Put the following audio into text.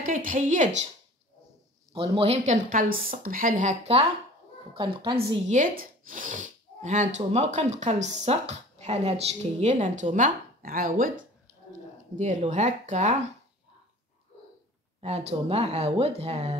كيتحيدش. والمهم كنبقى نلصق بحال هكا وكنبقى نزيد ها نتوما، وكنبقى نلصق بحال هاد الشكيل. ها نتوما عاود ندير له هكا، ها نتوما عاود ها.